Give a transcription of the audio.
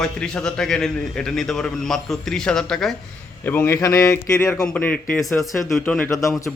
35,000 টাকা, এটা নিতে পারবেন মাত্র 30,000 টাকায়। এবং এখানে কেরিয়ার কোম্পানির একটি এসি আছে 2 টন, এটার দাম হচ্ছে